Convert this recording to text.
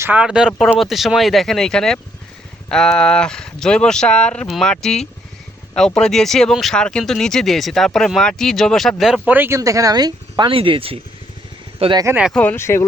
সার দেওয়ার পরবর্তী সময় দেখেন এইখানে জৈব সার মাটি উপরে দিয়েছি এবং সার কিন্তু নিচে দিয়েছি। তারপরে মাটি জৈব সার দেওয়ার পরেই কিন্তু এখানে আমি পানি দিয়েছি। তো দেখেন এখন সেগুলো।